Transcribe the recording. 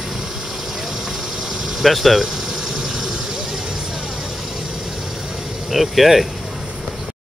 Best of it. Okay.